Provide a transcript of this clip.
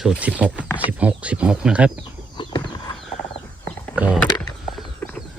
สูตร 16 16 16 นะครับ ก็